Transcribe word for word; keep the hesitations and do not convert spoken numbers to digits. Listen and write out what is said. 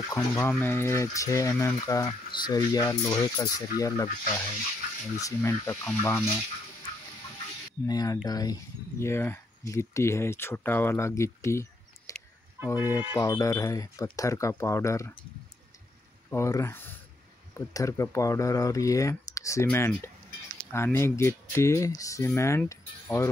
खंभा में ये छह एम एम का सरिया, लोहे का सरिया लगता है। ये सीमेंट का खंभा में नया डाई, ये गिट्टी है, छोटा वाला गिट्टी, और ये पाउडर है, पत्थर का पाउडर, और पत्थर का पाउडर और ये सीमेंट, यानी गिट्टी सीमेंट और।